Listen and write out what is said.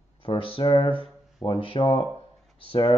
First serve, one shot, serve.